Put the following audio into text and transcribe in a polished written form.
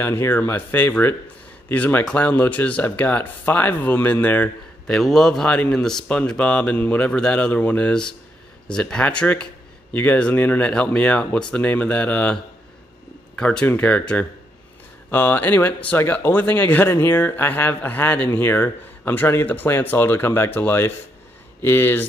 Down here are my favorite. These are my clown loaches. I've got 5 of them in there. They love hiding in the SpongeBob and whatever that other one is. Is it Patrick? You guys on the internet help me out. What's the name of that cartoon character? Anyway, so I got only thing I got in here, I have a hat in here. I'm trying to get the plants all to come back to life, is